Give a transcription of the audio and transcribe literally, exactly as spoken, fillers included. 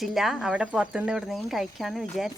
ഇല്ല, അവിടെ പുറത്തുനിന്ന് എവിടുന്നെങ്കിലും കഴിക്കാമെന്ന് വിചാരിച്ചു.